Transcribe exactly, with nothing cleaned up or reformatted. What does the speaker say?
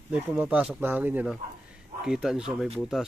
May pumapasok na hangin yan, oh. Kita niyo siya may butas.